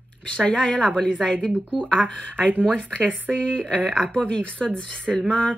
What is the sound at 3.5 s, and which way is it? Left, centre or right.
Speech, left.